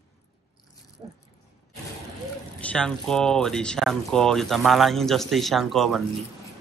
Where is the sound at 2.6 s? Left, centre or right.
Centre.